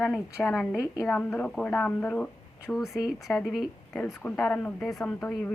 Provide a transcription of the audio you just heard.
ఇచ్చానండి. ఇది అందరూ చూసి చదివి తెలుసుకుంటారన్న ఉద్దేశంతో ఈ.